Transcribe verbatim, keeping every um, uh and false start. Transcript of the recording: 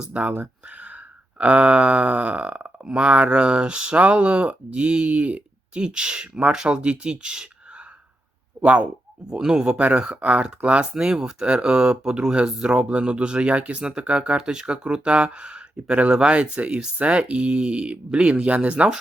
Здали. Е, Маршал Ді Тіч. Маршал Ді Тіч. Вау. В- Ну, во-первых, арт класний, во-втор- е, по-друге, зроблено дуже якісно, така карточка крута. І переливається, і все. І, блін, я не знав, що.